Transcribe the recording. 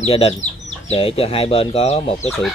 Gia đình để cho hai bên có một cái sự.